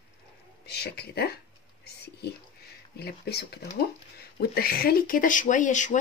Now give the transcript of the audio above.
بالشكل ده. بس إيه، نلبسه كده اهو، وتدخلي كده شوية شوية.